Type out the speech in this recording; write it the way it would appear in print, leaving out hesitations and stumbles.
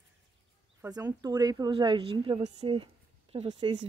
Vou fazer um tour aí pelo jardim pra vocês.